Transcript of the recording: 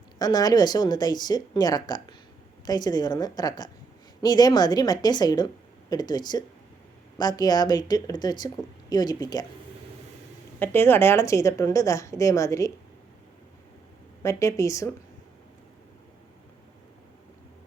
ആ നാല് വശം ഒന്ന് തയ്ച്ച് ഞെറക്കാം. തയ്ച്ച് തീർന്ന് ഇറക്കാം. ഇനി ഇതേമാതിരി മറ്റേ സൈഡും എടുത്ത് വെച്ച് ബാക്കി ആ ബെൽറ്റ് എടുത്ത് വെച്ച് യോജിപ്പിക്കാം. മറ്റേതും അടയാളം ചെയ്തിട്ടുണ്ട്. ദാ ഇതേമാതിരി മറ്റേ പീസും.